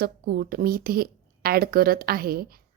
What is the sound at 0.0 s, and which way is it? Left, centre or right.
A woman's voice, right.